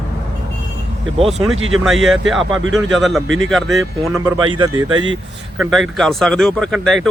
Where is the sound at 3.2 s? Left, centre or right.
Right.